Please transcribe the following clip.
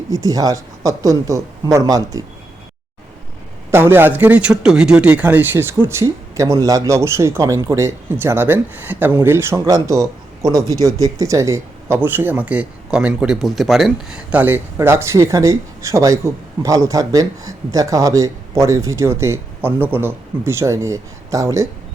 ইতিহাস অত্যন্ত মর্মান্তিক। তাহলে আজকের এই ছোট্ট ভিডিওটি এখানেই শেষ করছি। কেমন লাগলো অবশ্যই কমেন্ট করে জানাবেন এবং রেল সংক্রান্ত কোনো ভিডিও দেখতে চাইলে অবশ্যই আমাকে কমেন্ট করে বলতে পারেন। তাহলে রাখছি এখানেই, সবাই খুব ভালো থাকবেন। দেখা হবে পরের ভিডিওতে অন্য কোনো বিষয় নিয়ে। তাহলে।